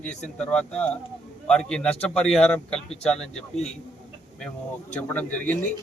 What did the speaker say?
చేసిన తర్వాత వారికి నష్టపరిహారం కల్పించాలని చెప్పి మేము చెప్పడం జరిగింది.